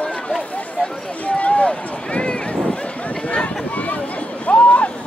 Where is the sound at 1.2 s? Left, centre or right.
Left.